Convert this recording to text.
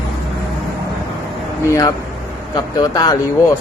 นี่ครับ กับ Toyota Revo.